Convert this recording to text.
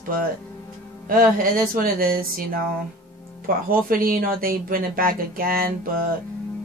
But it is what it is, you know. But hopefully, you know, they bring it back again. But